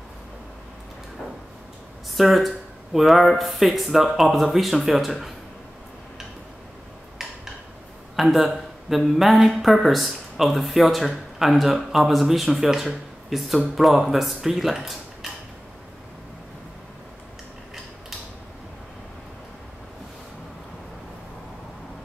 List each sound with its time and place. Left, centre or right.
2.1 s speech: centre
8.2 s speech: centre